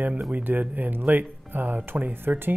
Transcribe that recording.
That we did in late 2013.